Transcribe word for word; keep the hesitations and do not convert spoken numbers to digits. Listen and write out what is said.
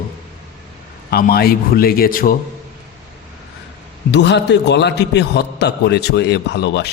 আমায় ভুলে গেছো, দুহাতে গলা টিপে হত্যা করেছো এ ভালোবাসা।